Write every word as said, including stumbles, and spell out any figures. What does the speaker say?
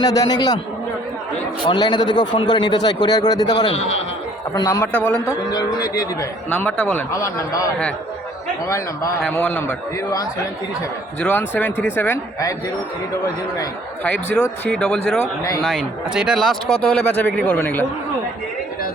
দেন এগুলা অনলাইনে যদি কেউ ফোন করে নিতে চায়, কোরিয়ার করে দিতে পারেন? আপনার নাম্বারটা বলেন তো। সুন্দরবনে দিয়ে দিবে। নাম্বারটা বলেন। আমার নাম্বার? হ্যাঁ। Mobile number? হ্যাঁ, mobile number. Zero one seven three seven. Zero one seven three seven. Five zero three double zero nine. Five zero three double zero nine. আচ্ছা, এটা লাস্ট কত হলে বেচা বিক্রি করবেন এগুলো? এটা।